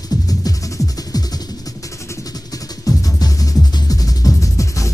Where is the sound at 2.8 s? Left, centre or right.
Left.